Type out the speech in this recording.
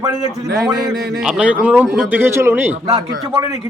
আপনাকে কোনো রকম প্রুফ দেখিয়েছিল উনি? না, কিচ্ছু বলেনি।